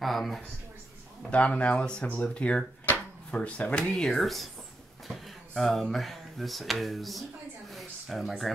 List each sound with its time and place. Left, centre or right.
0.0 s speech: centre
1.3 s speech: centre
5.5 s speech: centre
7.7 s a sound: centre